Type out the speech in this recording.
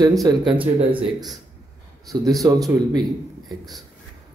I'll consider as x. So this also will be x.